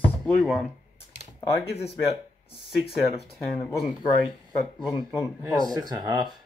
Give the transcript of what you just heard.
Blue one. I give this about 6 out of 10. It wasn't great, but it wasn't horrible. 6.5.